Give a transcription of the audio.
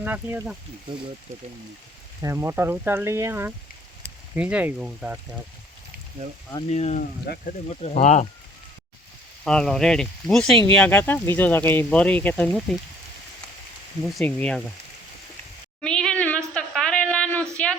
નાખીએ તો. હે, મોટર ઉતાર લઈએ. હા, ભીંજાઈ ગયું તો આખે આખું. આને રાખે દે મોટર. હા, હાલો રેડી. બુશિંગ વ્યાગા હતા, બીજો તો કઈ બરી કે તો નથી, બુશિંગ વ્યાગા. મેં હે ને મસ્ત કારેલાનું શાક.